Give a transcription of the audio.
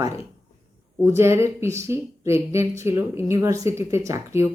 পারে। উজায়েরের পিসি প্রেগনেন্ট ছিল, ইউনিভার্সিটিতে চাকরিও।